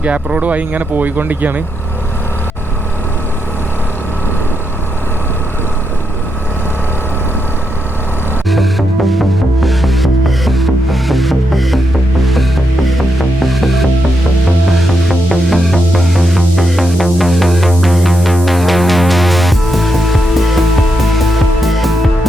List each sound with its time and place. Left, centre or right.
0.0 s speech: right
8.4 s music: centre
15.0 s music: centre